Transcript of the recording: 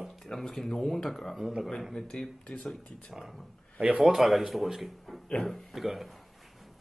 Det er der måske nogen, der gør. Nogen, der gør. Men det er så ikke dit temperament. Og jeg foretrækker historiske. Ja. Det gør jeg.